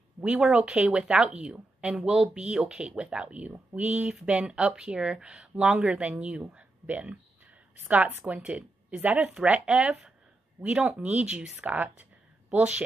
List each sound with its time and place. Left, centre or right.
0.2 s a woman's voice: centre